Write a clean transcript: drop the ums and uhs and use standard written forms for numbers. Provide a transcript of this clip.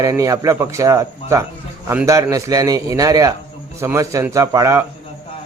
यांनी आपल्या पक्षाचा आमदार नसल्याने येणाऱ्या समस्यांचा पाढा.